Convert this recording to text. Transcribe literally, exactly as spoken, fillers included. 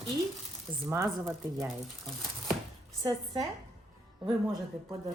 І змазувати яєчком. Все це ви можете подарувати.